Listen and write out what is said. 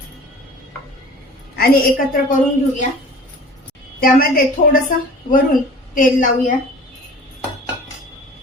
आणि एकत्र करून घेऊया. त्यामध्ये थोडस वरून तेल लावूया.